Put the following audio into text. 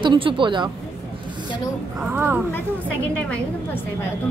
तुम चुप हो जाओ। चलो मैं तो second time I हूँ, तुम फर्स्ट टाइम आए हो।